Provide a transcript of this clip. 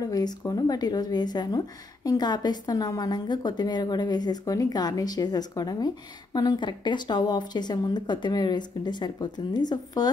వేసుకోను, బట్ ఈరోజు వేసాను. ఇంకా ఆపేస్తున్నాం అనంగా కొత్తిమీర కూడా వేసేసుకొని గార్నిష్ చేసేసుకోవడమే. మనం కరెక్ట్గా స్టవ్ ఆఫ్ చేసే ముందు కొత్తిమీర వేసుకుంటే సరిపోతుంది. So first.